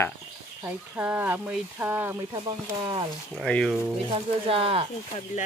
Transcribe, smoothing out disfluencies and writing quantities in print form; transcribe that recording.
थाइखा, मैथा, मैथा बांगाल। आयु। मैथा गोजा।